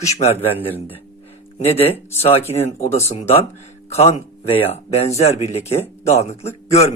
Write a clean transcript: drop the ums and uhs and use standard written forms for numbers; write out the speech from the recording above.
Çıkış merdivenlerinde ne de Sakine'nin odasından kan veya benzer bir leke dağınıklık görmedim.